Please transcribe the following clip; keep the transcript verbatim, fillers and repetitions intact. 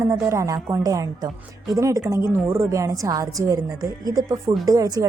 കാണുന്നത് ഒരു അനാക്കോണ്ടയാണ് കേട്ടോ. ഇതിനെടുക്കണമെങ്കിൽ നൂറ് രൂപയാണ് ചാർജ് വരുന്നത്. ഇതിപ്പോൾ ഫുഡ് കഴിച്ച്.